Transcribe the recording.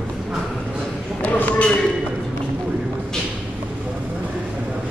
Uno solo.